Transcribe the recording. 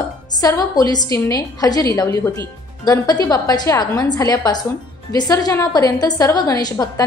सर्व police टीमने हजेरी लावली होती. गणपती बाप्पाचे आगमन झाल्यापासून विसर्जनापर्यंत सर्व गणेश भक्तांनी.